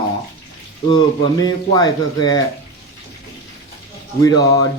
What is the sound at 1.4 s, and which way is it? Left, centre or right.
Speech, centre.